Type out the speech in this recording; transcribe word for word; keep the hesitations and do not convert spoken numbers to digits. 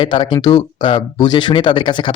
তারা কিন্তু বুঝে শুনে তাদের কাছে খাতা।